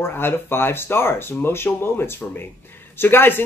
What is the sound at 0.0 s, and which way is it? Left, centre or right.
Speech, left.